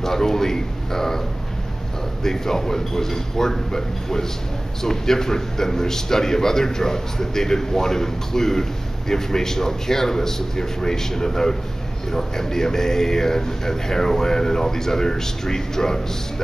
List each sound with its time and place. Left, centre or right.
0.0 s a man's voice: centre
2.2 s speech: centre